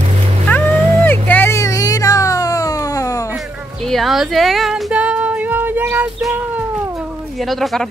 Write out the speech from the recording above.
¡Ay, qué divino! Y vamos llegando, y vamos llegando. Y el otro carro.